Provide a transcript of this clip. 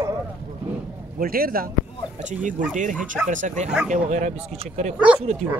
गुलटेर था। अच्छा ये गुलटेर है, चेक कर सकते हैं, आंखें वगैरह भी इसकी चेक करें, खूबसूरती।